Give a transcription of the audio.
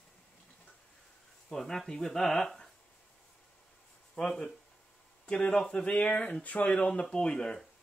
Well, I'm happy with that. Right, we'll get it off of here and try it on the boiler.